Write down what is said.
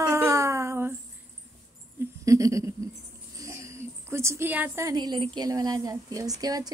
कुछ भी आता नहीं, लड़की अलबला जाती है। उसके बाद।